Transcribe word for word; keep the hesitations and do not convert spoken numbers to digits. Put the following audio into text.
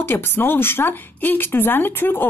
Altyapısını oluşturan ilk düzenli Türk